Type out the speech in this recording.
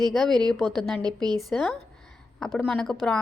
ఈజీగా విరిగిపోతుందండి పీస్. అప్పుడు మనకు.